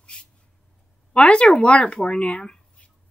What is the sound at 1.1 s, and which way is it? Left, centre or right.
Speech, left.